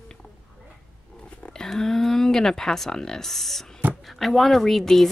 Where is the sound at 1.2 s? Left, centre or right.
Left.